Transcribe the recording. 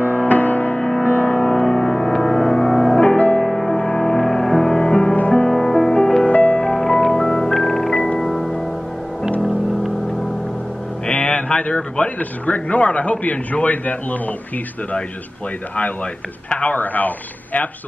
And hi there, everybody. This is Greg Norrett. I hope you enjoyed that little piece that I just played to highlight this powerhouse, absolute.